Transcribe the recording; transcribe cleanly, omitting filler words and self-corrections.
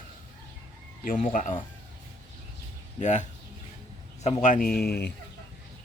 Yung mukha, oh. Di ba? Sa mukha ni.